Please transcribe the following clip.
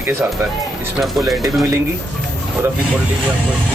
के साथ है। इसमें आपको लाइटें भी मिलेंगी और आपकी क्वालिटी भी आपको।